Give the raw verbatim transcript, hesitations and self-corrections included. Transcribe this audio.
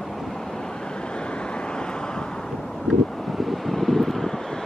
(no speech)